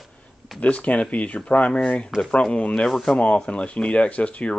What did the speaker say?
This canopy is your primary. The front one will never come off unless you need access to your